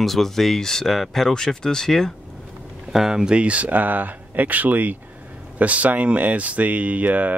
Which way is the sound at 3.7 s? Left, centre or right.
Right.